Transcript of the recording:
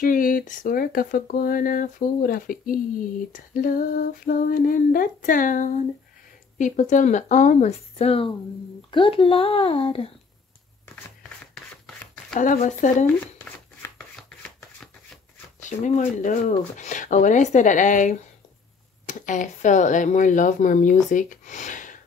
Streets, work I for go on, food I for eat. Love flowing in the town. People tell me almost sound. Good Lord. All of a sudden, show me more love. Oh, when I said that I felt like more love, more music.